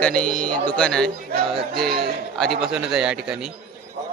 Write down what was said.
ठिकाणी दुकान आहे, जे आधीपासूनच आहे या ठिकाणी.